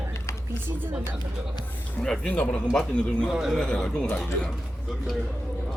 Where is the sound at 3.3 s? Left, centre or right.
Centre.